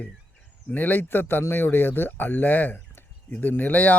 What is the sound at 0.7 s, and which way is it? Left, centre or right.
Speech, left.